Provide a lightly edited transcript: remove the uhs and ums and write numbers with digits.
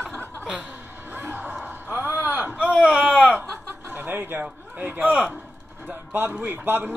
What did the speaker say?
Ah! Ah! Yeah, there you go. There you go. Bob and weave. Bob and